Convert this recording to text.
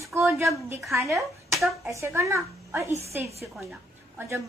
इसको जब दिखाने हो तब ऐसे करना और इस साइड से खोलना, और जब।